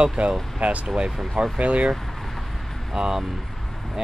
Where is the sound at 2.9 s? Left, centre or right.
Centre.